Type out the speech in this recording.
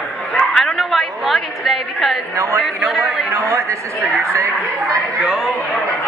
I don't know why he's vlogging today because You know what? You know what? You know what? This is for your sake. Go.